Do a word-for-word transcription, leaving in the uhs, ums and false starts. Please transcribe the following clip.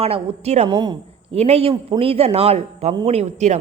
உத்திரமும் இணையும் புனித நாள் பங்குனி உத்திரம்.